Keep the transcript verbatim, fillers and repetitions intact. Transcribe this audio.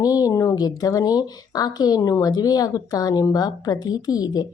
ಕನ್ಯೆಯನ್ನು ಗೆದ್ದವನೇ ಆಕೆಯನ್ನು ಮದುವೆಯಾಗುತ್ತಾನೆಂಬ ಪ್ರತೀತಿಯಿದೆ.